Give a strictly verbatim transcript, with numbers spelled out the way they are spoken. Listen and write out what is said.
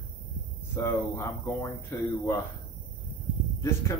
So I'm going to uh, disconnect.